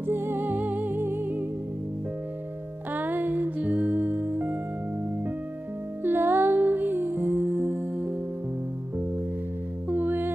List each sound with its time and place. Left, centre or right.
0.0 s music: right
2.9 s music: right
6.0 s music: right
9.8 s music: right